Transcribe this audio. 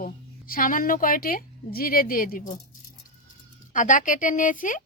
সামান্য কয়টি জিরে দিয়ে দিব। আদা কেটে নিয়েছি।